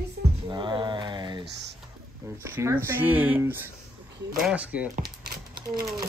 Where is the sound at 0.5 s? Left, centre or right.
Centre.